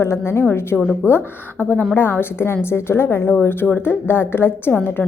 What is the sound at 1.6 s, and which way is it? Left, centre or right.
A woman's voice, left.